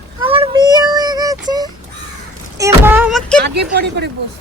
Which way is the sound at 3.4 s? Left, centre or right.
Right.